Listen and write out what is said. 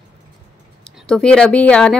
तो फिर अभी आने